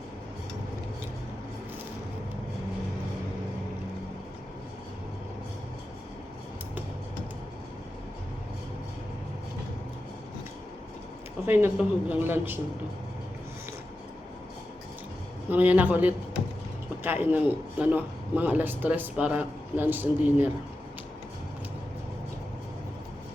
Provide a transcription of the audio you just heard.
Okay na to hanggang lunch na to. Mamaya na ako ulit magkain ng ano, mga alas 3 para lunch and dinner.